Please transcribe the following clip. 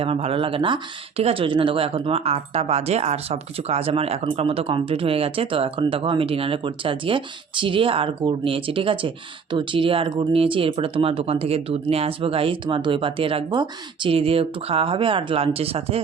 আমার ভালো লাগে না, ঠিক আছে? ওই জন্য দেখো এখন তোমার 8টা বাজে আর সব কিছু কাজ আমার এখনকার মতো কমপ্লিট হয়ে গেছে। তো এখন দেখো আমি ডিনারে করছি আজকে চিড়ে আর গুড় নিয়েছি, ঠিক আছে? তো চিড়ে আর গুড় নিয়েছি। এরপরে তোমার দোকান থেকে দুধ নিয়ে আসবো গাইস, তোমার দই পাতিয়ে রাখবো, চিড়ে দিয়ে একটু খাওয়া হবে আর লাঞ্চের সাথে।